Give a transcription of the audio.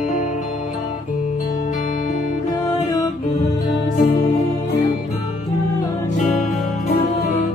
God of mercy and compassion.